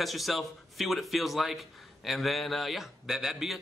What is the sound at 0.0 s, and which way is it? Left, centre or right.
A man's voice, centre.